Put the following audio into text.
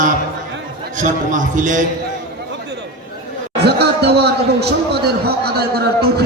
Short মাহফিলে যাকাত দেওয়ার এবং সম্পদের হক আদায় করার তৌফিক।